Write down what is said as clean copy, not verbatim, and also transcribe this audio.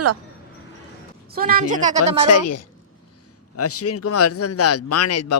શું નામ છે કાકા તમારું? અશ્વિન કુમાર હરસનદાસ બાણેજ.